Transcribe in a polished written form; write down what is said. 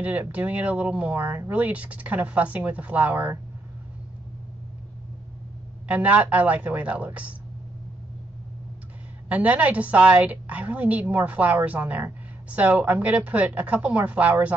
Ended up doing it a little more, really just kind of fussing with the flower. And that, I like the way that looks. And then I decide I really need more flowers on there. So I'm going to put a couple more flowers.